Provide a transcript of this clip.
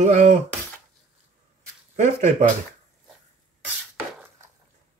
Our birthday party.